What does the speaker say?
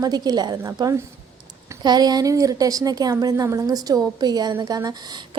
സമ്മതിക്കില്ലായിരുന്നു. അപ്പം കരയാനും ഇറിറ്റേഷനൊക്കെ ആകുമ്പോഴും നമ്മളങ്ങ് സ്റ്റോപ്പ് ചെയ്യുമായിരുന്നു. കാരണം.